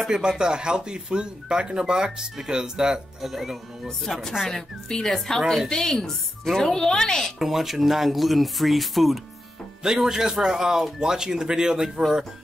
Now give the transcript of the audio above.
Happy about the healthy food back in the box because that I don't know what they're Stop trying to feed us healthy things. Don't want it. I don't want your non-gluten-free food. Thank you very much, guys, for watching the video. Thank you for